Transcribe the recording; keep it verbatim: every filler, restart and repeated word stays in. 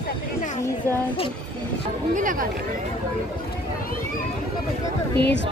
These are the these.